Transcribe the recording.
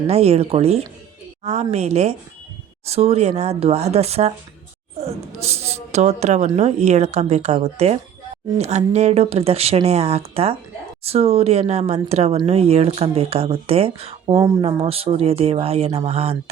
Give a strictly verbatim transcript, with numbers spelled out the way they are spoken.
ಹೇಳ್ಕೊಳ್ಳಿ. ಆಮೇಲೆ ಸೂರ್ಯನ ದ್ವಾದಶ ಸ್ತೋತ್ರವನ್ನು ಹೇಳ್ಕೊಬೇಕಾಗುತ್ತೆ. ಹನ್ನೆರಡು ಪ್ರದಕ್ಷಿಣೆ ಆಗ್ತಾ ಸೂರ್ಯನ ಮಂತ್ರವನ್ನು ಹೇಳ್ಕೊಬೇಕಾಗುತ್ತೆ, ಓಂ ನಮೋ ಸೂರ್ಯದೇವಾಯ ನಮಃ ಅಂತ.